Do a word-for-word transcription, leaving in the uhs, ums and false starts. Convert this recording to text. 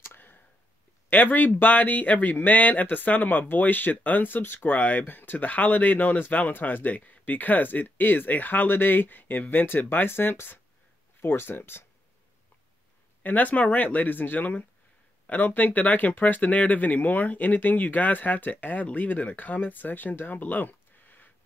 Everybody, every man at the sound of my voice should unsubscribe to the holiday known as Valentine's Day, because it is a holiday invented by simps for simps. And that's my rant, ladies and gentlemen. I don't think that I can press the narrative anymore. Anything you guys have to add, leave it in the comment section down below.